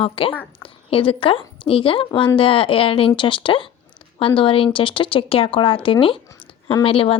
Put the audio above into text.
Okay, ಇದಕ್ಕೆ ಈಗ ಒಂದು 2 ಇಂಚಷ್ಟು, 1.5 ಇಂಚಷ್ಟು ಚಕ್ಕೆ ಹಾಕೊಳತ್ತೀನಿ. ಆಮೇಲೆ.